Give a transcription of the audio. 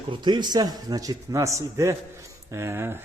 Крутився, значить, у нас йде.